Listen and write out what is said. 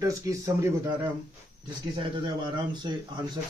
की समरी बता रहे हैं हम, जिसकी सहायता से आप आराम से आंसर।